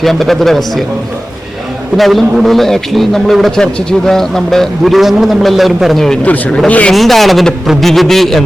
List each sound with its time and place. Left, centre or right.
0.0 s a man's voice: centre
2.0 s a man's voice: centre
6.2 s speech: centre
6.9 s a man's voice: centre